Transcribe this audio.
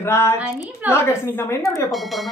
Ani Vloggers. இன்னைக்கு நம்ம என்ன வீடியோ பார்க்க போறோம்னா,